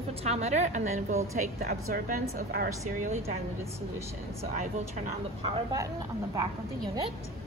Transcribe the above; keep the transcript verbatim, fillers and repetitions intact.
Photometer, and then we'll take the absorbance of our serially diluted solution. So I will turn on the power button on the back of the unit.